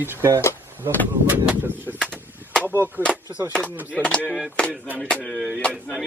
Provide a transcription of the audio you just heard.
Tabliczkę do spróbowania przez wszystkich. Obok, przy sąsiednim stoliku. Jest z nami.